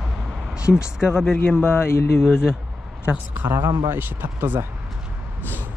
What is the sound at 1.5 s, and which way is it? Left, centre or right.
Speech, left.